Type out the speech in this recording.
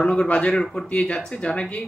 বরানগর বাজারের উপর দিয়ে যাচ্ছে, যা নাকি।